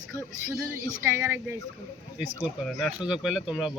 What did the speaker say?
শুধু স্ট্রাইকার একদম score. Score করেন, আর সুযোগ পেলে তোমরা।